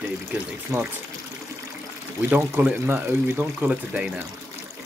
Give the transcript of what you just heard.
Day because it's not. We don't call it a day now.